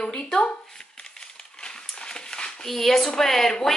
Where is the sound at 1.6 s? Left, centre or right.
Left.